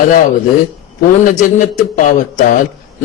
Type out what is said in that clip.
அதாவது போன ஜென்மத்து பாவத்தால்.